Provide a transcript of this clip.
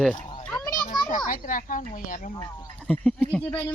કાતરા ખાવાનું અહીંયા રમવું. વિજયભાઈ.